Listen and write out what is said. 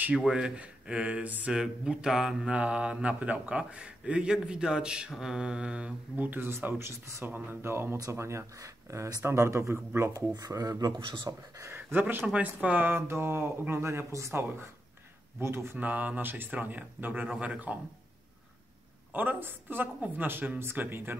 Siły z buta na pedałka. Jak widać, buty zostały przystosowane do mocowania standardowych bloków szosowych. Zapraszam Państwa do oglądania pozostałych butów na naszej stronie dobrerowery.com oraz do zakupów w naszym sklepie internetowym.